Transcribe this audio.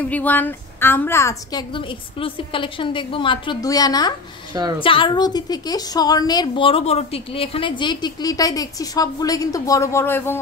Everyone, আমরা আজকে একদম এক্সক্লুসিভ কালেকশন দেখব মাত্র 2 আনা 4 রতি থেকে স্বর্ণের বড় বড় টিকলি। এখানে যে টিকলিটাই দেখছি সবগুলোই কিন্তু বড় বড় এবং